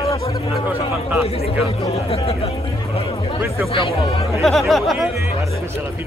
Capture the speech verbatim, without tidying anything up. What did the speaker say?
Una cosa fantastica. Questo è un capolavoro, devo dire. Guarda, questa è la fine.